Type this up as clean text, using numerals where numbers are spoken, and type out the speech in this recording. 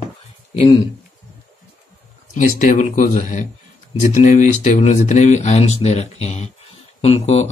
इस टेबल को जो है जितने भी इस टेबल में जितने भी आयन्स दे रखे हैं उनको।